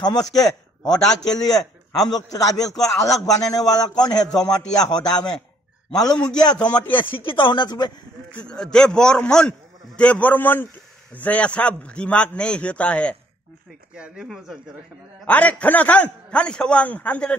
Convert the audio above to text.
समझ के होडा के लिए हम लोग ट्राइबल को अलग बनाने वाला कौन है? जमातिया होडा में मालूम हो गया, जमातिया शिक्षित होना चाहिए। देवबर्मन, देवबर्मन जैसा दिमाग नहीं होता है। अरे khna thang, thani sawang 100।